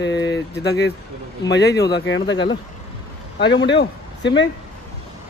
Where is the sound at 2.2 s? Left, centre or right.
Centre.